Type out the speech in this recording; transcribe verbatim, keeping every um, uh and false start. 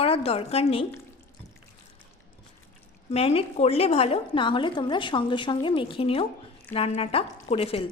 করার দরকার নেই। ম্যারিনেট করলে ভালো, না হলে তোমরা সঙ্গে সঙ্গে মেখে নিয়েও রান্নাটা করে ফেলতে।